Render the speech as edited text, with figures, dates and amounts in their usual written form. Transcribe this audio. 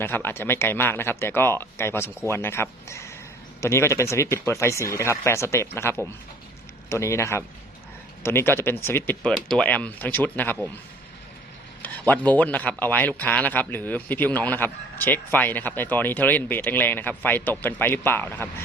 นะครับ อาจจะไม่ไกลมากนะครับ แต่ก็ไกลพอสมควรนะครับ ตัวนี้ก็จะเป็นสวิตช์ปิดเปิดไฟสีนะครับ8 step นะครับผม ตัวนี้นะครับ ตัวนี้ก็จะเป็นสวิตช์ปิดเปิดตัวแอมป์ทั้งชุดนะครับผม วัดโวลต์นะครับเอาไว้ให้ลูกค้านะครับ หรือพี่ๆน้องๆนะครับ เช็คไฟนะครับในกรณีที่เล่นเบสแรงๆนะครับ ไฟตกกันไปหรือเปล่านะครับ